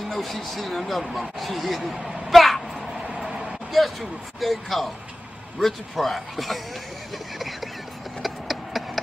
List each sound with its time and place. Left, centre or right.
0.0 s speech: centre
3.3 s vehicle: right
3.7 s speech: centre
8.2 s a sound: centre